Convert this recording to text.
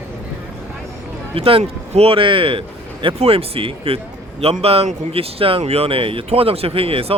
일단 9월에 FOMC, 그 연방공개시장위원회 통화정책회의에서